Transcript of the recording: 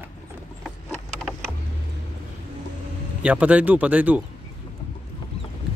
Я подойду, подойду.